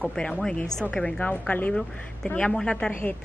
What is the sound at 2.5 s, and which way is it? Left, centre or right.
Speech, centre.